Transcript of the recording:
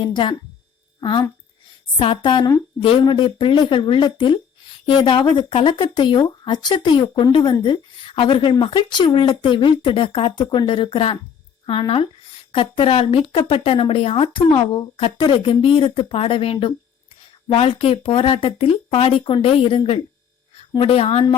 என்றான். ஆம், சாத்தானும் தேவனுடைய பிள்ளைகள் உள்ளத்தில் ஏதாவது கலக்கத்தையோ அச்சத்தையோ கொண்டு வந்து அவர்கள் மகிழ்ச்சி உள்ளத்தை வீழ்த்திட காத்து கொண்டிருக்கிறான். ஆனால் கர்த்தரால் மீட்கப்பட்ட நம்முடைய ஆத்துமாவோ கர்த்தரை கம்பீரித்து பாட வேண்டும். வாழ்க்கை போராட்டத்தில் பாடிக்கொண்டே இருங்கள். உங்களுடைய ஆன்மா.